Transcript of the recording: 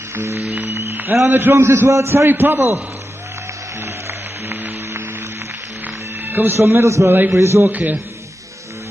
And on the drums as well, Terry Popple. Comes from Middlesbrough, like, but he's okay.